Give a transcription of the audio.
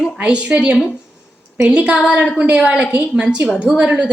ఐశ్వర్యము, పెళ్లి కావాలనుకునే వాళ్ళకి మంచి వధూవరులు.